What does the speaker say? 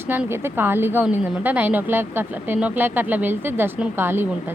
దర్శనానికి అయితే ఖాళీగా ఉన్నిందనమాట. 9 o'clock అట్లా 10 o'clock అట్లా వెళ్తే దర్శనం ఖాళీగా ఉంటుంది.